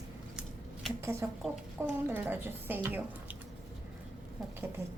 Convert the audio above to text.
이렇게 해서 꾹꾹 눌러주세요. 이렇게.